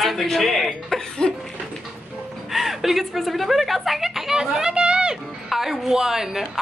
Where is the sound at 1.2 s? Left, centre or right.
Centre.